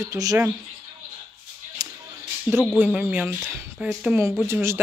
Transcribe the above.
Уже другой момент. Поэтому будем ждать.